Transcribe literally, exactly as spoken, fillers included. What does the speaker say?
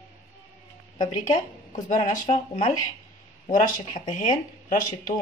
بابريكا، كزبره ناشفة وملح، ورشه حبهان، رشه توم.